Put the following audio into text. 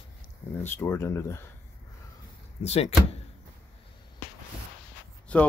And then storage under the sink. So